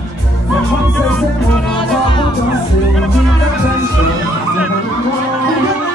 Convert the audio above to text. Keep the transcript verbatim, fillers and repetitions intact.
Moi, c'est mon.